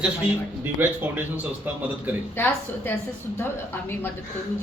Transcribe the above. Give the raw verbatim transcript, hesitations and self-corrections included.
त्याच्यासाठी दिव्याज फाउंडेशन संस्था मदत करेल. त्यास त्याचं सुद्धा आम्ही मदत करू.